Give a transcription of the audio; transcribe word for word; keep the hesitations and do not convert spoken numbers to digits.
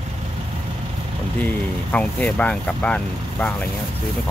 คนที่เข้ากรุงเทพบ้างกลับบ้านบ้างอะไรเงี้ยซื้อเป็นของ